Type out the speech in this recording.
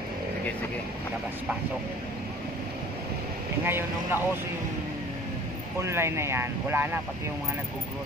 Sige, sige. Labas-pasok. Eh ngayon, nung nauso yung online na yan, wala na, pati yung mga nag-grocery.